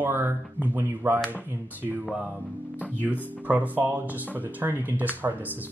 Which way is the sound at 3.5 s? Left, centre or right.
Right.